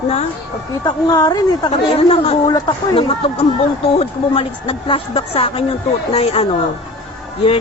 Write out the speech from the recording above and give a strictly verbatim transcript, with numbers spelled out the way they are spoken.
Na. Pagkita ko nga rin eh, takot na Tangina, nagulat ako eh. Nangatog ang buong tuhod ko bumalik. Nag-flashback sa akin yung tooth na ano, year.